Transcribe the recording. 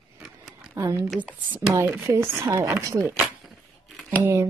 And it's my first time actually.